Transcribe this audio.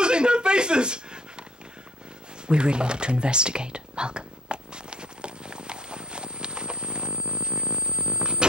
Losing their faces! We really ought to investigate, Malcolm.